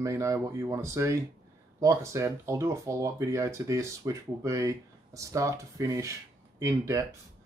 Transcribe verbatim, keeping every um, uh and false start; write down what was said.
Me know what you want to see. Like I said, I'll do a follow-up video to this, which will be a start to finish, in-depth.